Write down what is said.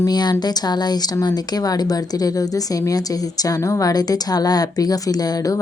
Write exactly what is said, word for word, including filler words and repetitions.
సేమియా అంటే చాలా ఇష్టం, అందుకే వాడి బర్త్డే రోజు సేమియా చేసి ఇచ్చాను. వాడైతే చాలా హ్యాపీగా ఫీల్ అయ్యాడు.